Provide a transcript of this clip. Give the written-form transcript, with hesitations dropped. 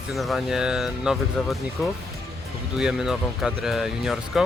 Selekcjonowanie nowych zawodników, budujemy nową kadrę juniorską.